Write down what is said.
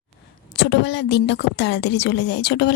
ছোটোবেলার দিনটা খুব তাড়াতাড়ি চলে যায়। ছোটোবেলা।